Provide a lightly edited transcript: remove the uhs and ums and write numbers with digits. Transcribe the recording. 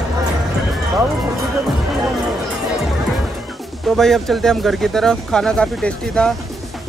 तो भाई अब चलते हैं हम घर की तरफ। खाना काफ़ी टेस्टी था।